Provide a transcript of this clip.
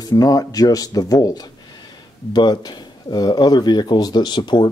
Not just the Volt, but other vehicles that support